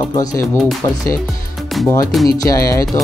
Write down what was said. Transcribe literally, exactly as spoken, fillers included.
Loss है वो ऊपर से बहुत ही नीचे आया है। तो।